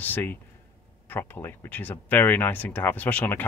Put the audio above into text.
see properly, which is a very nice thing to have, especially on a